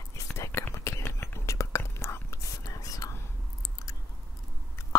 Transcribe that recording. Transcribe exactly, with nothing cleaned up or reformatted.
Instagram'a girelim önce, bakalım ne yapmışsın en son.